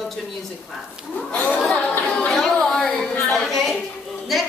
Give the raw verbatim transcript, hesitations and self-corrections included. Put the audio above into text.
To music class. You are. Okay? Next.